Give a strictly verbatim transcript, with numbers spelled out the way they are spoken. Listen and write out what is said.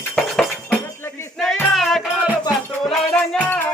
పగట్ల కృష్ణయ్య కోలు పంతులాడంగా.